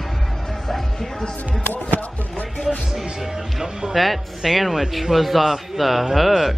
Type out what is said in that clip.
That sandwich was off the hook.